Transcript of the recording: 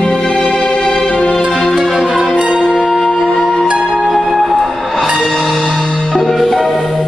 (no speech)